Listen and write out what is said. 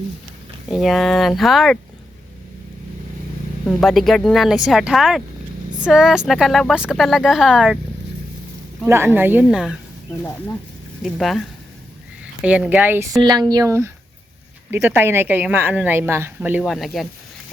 Ayan, Heart. Yung bodyguard na si Heart, Heart. Sus, nakalabas ka talaga, Heart. Wala na, yun na. Wala na. 'Di ba? Ayan guys, yun lang yung dito tayo na kayo maano na maliwanag yan.